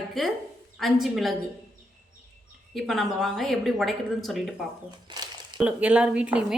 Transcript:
5 மிளகு. இப்போ நம்ம வாங்க எப்படி உடைக்கிறதுன்னு சொல்லிட்டு பார்ப்போம். எல்லார் வீட்லேயுமே.